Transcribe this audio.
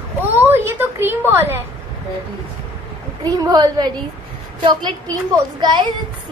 ओ ये तो cream ball है। Cream ball ready, chocolate cream balls guys, it's.